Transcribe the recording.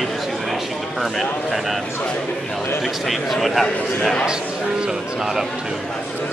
Agency that issued the permit kind of, dictates what happens next. So it's not up to